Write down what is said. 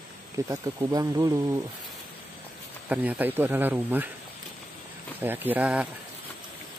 Kita ke Kubang dulu. Ternyata itu adalah rumah. Saya kira.